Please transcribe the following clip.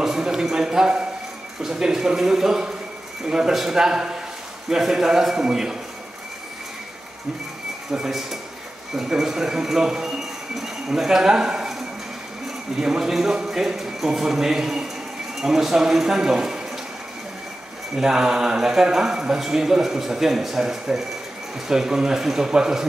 Unos 150 pulsaciones por minuto en una persona de una cierta edad como yo. Entonces, cuando tenemos, por ejemplo, una carga, iríamos viendo que conforme vamos aumentando la carga, van subiendo las pulsaciones. Ahora estoy con unas 104,